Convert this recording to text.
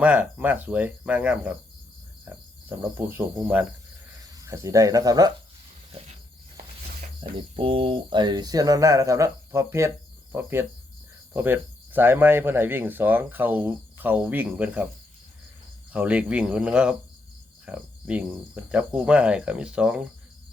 มาสวยมางามครับ ครับสำหรับผู้สูงผู้มัน ขสิได้นะครับเนาะ ครับ อันนี้ปูไอเสี้ยนนอนหน้านะครับเนาะพ่อเพชรพ่อเพชร พ่อเพชรสายไม้เพิ่นให้วิ่งสองเขาวิ่งเพิ่นครับ เขาเลขวิ่งเพิ่นนะครับ ครับวิ่งเพิ่นจับคู่มาให้ก็มีสอง